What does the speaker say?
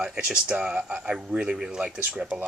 It's just, I really, really like this grip a lot.